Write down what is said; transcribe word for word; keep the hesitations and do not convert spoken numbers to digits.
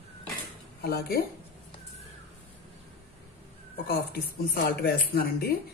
అలాగే ఒక half tea spoon salt వేస్తున్నానండి.